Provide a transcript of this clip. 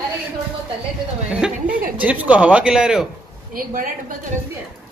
अरे ये थोड़े बहुत तले थे तो मैं ठंडे कर। चिप्स को हवा खिला रहे हो। एक बड़ा डब्बा तो रख दिया।